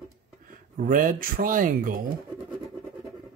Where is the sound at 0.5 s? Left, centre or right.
Right.